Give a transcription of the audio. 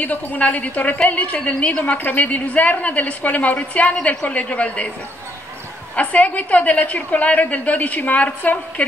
Nido Comunale di Torre Pellice, del Nido Macramè di Luserna, delle Scuole Mauriziane e del Collegio Valdese. A seguito della circolare del 12 marzo, che